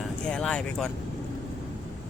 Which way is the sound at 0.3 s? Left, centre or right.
Centre.